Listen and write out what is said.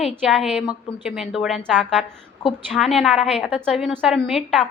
घ्यायची आहे, मग तुमचे मेंदूवड्यांचा आकार खूप छान येणार आहे. आता चवीनुसार मीठ टाकू.